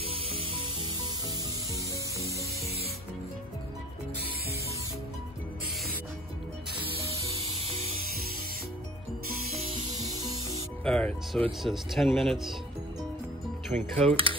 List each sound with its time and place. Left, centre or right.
7.2 s music: right
10.8 s speech: centre
13.7 s speech: right